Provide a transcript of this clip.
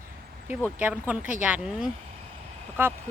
พี่บุตรแกเป็นคนขยัน แล้วก็